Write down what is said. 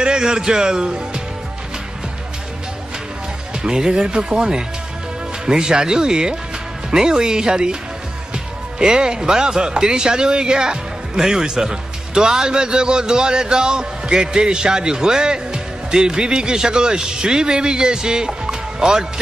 मेरे घर चल। मेरे घर पे कौन है? मेरी शादी हुई है? नहीं हुई शादी। ए बर्फ, तेरी शादी हुई क्या? नहीं हुई सर। तो आज मैं तेरे को दुआ देता हूँ कि तेरी शादी हुए, तेरी बीबी की शक्ल हो श्री बेबी जैसी और।